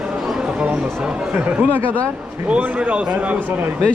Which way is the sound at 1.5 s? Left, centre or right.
Right.